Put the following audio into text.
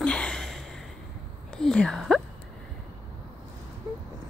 Hello.